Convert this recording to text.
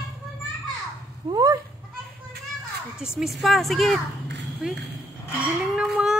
Uy! May chismis pa. Sige. Uy, ang galing naman.